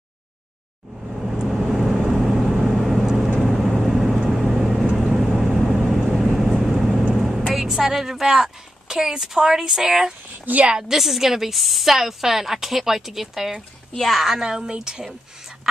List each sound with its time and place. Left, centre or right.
1.5 s vehicle: centre
7.5 s a woman's voice: centre
10.4 s a woman's voice: right
10.7 s a woman's voice: centre
13.9 s speech: centre
14.2 s a woman's voice: centre
15.7 s a sound: centre